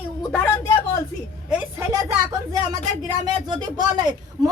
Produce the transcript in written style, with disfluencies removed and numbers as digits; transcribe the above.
উদাহরণ দিয়ে বলছি, এই ছেলে যে এখন যে আমাদের গ্রামে যদি বলে।